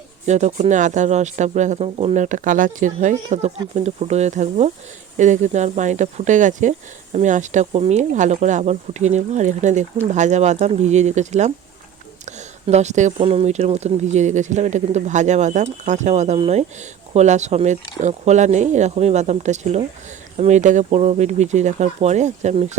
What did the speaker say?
যতক্ষণ না আদার রসটা পুরো একদম অন্য একটা কালার চেঞ্জ হয় ততক্ষণ পর্যন্ত ফুটোতে থাকবো। এতে কিন্তু আর পানিটা ফুটে গেছে, আমি আঁচটা কমিয়ে ভালো করে আবার ফুটিয়ে নেব। আর এখানে দেখুন ভাজা বাদাম ভিজিয়ে রেখেছিলাম, 10 থেকে 15 মিনিটের মতন ভিজিয়ে রেখেছিলাম। এটা কিন্তু ভাজা বাদাম, কাঁচা বাদাম নয়, খোলা সমেত, খোলা নেই, এরকমই বাদামটা ছিল। আমি এটাকে 15 মিনিট ভিজিয়ে রাখার পরে একটা মিক্সার।